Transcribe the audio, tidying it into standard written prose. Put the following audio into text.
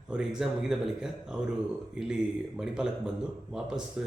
ಅವರು ಎಕ್ಸಾಮ್ ಮುಗಿದ ಬಳಿಕ ಅವರು ಇಲ್ಲಿ ಮಣಿಪಾಲಕ್ಕೆ ಬಂದು ವಾಪಸ್.